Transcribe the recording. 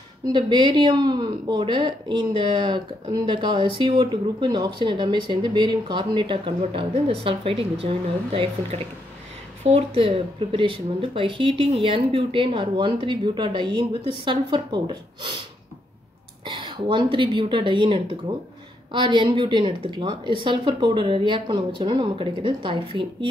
இந்த பேரியமோட இந்த CO2 group, இந்த ஆக்சிஜன் எல்லாமே சேர்ந்து பேரியம் கார்பனேட்டாக கன்வெர்ட் ஆகுது. இந்த சல்ஃபைடு இங்கே ஜாயின் ஆகுது, தயோஃபின் கிடைக்கும். ஃபோர்த்து ப்ரிப்பரேஷன் வந்து by heating n butane or 1,3 butadiene with sulphur powder. 1,3 butadiene எடுத்துக்கிறோம், ஆர் என் பியூட்டேன் எடுத்துக்கலாம். சல்ஃபர் பவுடரை ரியாக்ட் பண்ண வச்சோன்னா நமக்கு கிடைக்கிறது தயோஃபின்.